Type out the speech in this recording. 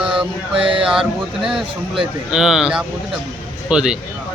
36 పోతేనే సొమ్ములు అవుతాయి, లేకపోతే డబ్బులు. పోతే.